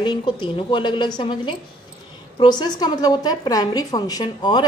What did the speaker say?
इनको तीनों को अलग अलग समझ लें। प्रोसेस का मतलब होता है प्राइमरी फंक्शन और।